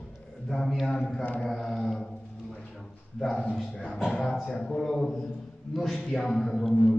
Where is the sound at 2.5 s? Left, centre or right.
Centre.